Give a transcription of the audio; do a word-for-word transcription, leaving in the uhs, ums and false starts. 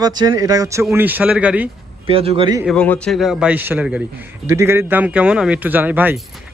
পাচ্ছেন এটা হচ্ছে উনিশ সালের গাড়ি, পেঁয়াজু গাড়ি, এবং হচ্ছে এটা বাইশ সালের গাড়ি। দুটি গাড়ির দাম কেমন আমি একটু জানাই ভাই।